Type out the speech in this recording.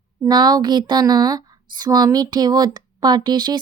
नाव घेताना स्वामी ठेवत पाठीशी.